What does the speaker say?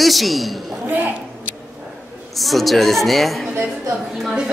ーシー、そちらですね。